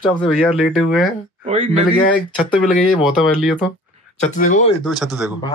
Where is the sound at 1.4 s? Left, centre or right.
Centre.